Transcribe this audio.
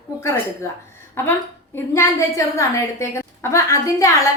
Cooker എടുക്കുക. അപ്പം ഞാൻ ചെറുതാണ് എടുത്തേക്കുന്നത്. അപ്പം അതിന്റെ അളവ്.